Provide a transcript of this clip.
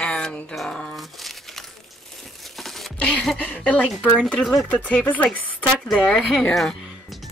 And it like burned through. Look, the tape is like stuck there. Yeah.